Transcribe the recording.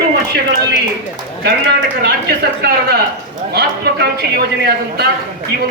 ವರ್ಷಗಳಲ್ಲಿ ಕರ್ನಾಟಕ ರಾಜ್ಯ ಸರ್ಕಾರದ ಮಹತ್ವಾಕಾಂಕ್ಷಿ ಯೋಜನೆಯಾದಂಥ ಈ ಒಂದು.